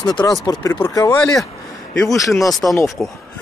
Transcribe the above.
Транспорт припарковали и вышли на остановку.